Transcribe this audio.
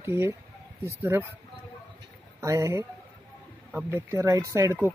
कि ये इस तरफ आया है। अब देखते हैं राइट साइड को।